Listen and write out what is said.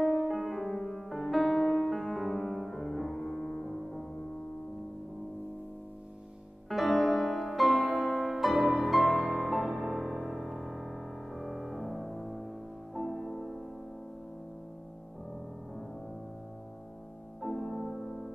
(no speech)